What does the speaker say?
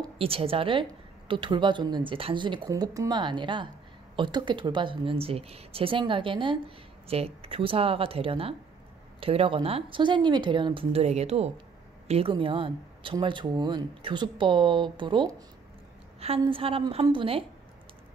이 제자를 또 돌봐줬는지, 단순히 공부뿐만 아니라 어떻게 돌봐줬는지, 제 생각에는 이제 교사가 되려거나 선생님이 되려는 분들에게도 읽으면 정말 좋은 교수법으로 한 사람 한 분의